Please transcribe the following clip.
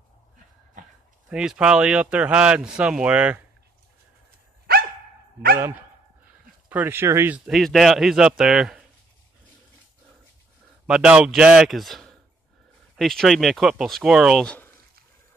He's probably up there hiding somewhere. But I'm pretty sure he's down, he's up there. My dog Jack he's treating me a couple of squirrels.